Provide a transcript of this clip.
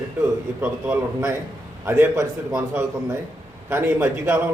ఈ ప్రభుత్వాలు ఉంటున్నాయి. అదే పరిస్థితి కొనసాగుతుంది. కానీ ఈ మధ్యకాలంలో.